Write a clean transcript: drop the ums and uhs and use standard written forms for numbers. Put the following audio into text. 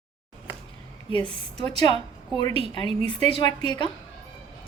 Yes, त्वचा कोरडी आणि निस्तेज वाटतीये का?